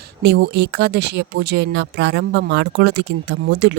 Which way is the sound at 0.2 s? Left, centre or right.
Right.